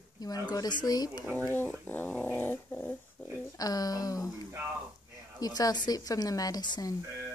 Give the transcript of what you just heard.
You want to go to sleep? Oh. You fell asleep from the medicine.